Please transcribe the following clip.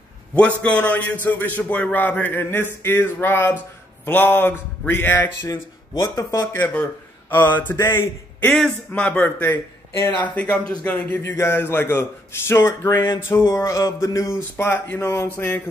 What's going on, YouTube? It's your boy Rob here, and this is Rob's Vlogs, Reactions, what the fuck ever. Today is my birthday, and I think I'm just gonna give you guys like a short grand tour of the new spot, you know what I'm saying?